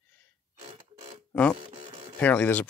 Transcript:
Oh, apparently there's a